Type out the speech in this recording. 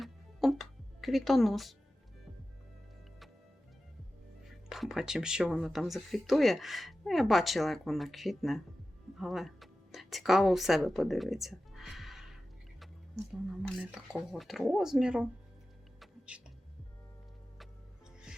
Оп, квітонос. Побачимо, що воно там заквітує. Ну, я бачила, як вона квітне, але цікаво в себе подивитися. От вона в мене такого от розміру. Бачите.